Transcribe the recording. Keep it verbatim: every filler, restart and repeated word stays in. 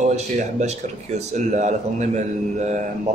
أول شيء أحب أشكر كيوسل على تنظيم المباراة.